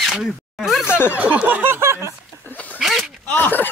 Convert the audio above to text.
Dur.